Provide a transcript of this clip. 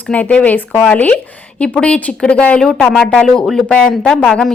అయితే వేసుకోవాలి. ఇప్పుడు ఈ చిక్కుడుకాయలు, టమాటాలు, ఉల్లిపాయ అంతా బాగా.